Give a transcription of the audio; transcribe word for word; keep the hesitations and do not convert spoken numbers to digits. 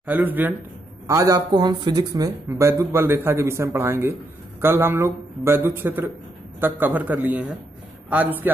Hello student, आज आपको हम फिजिक्स में वैद्युत बल रेखा के विषय में पढ़ाएंगे। कल हम लोग वैद्युत क्षेत्र तक कवर कर लिए हैं, आज उसके।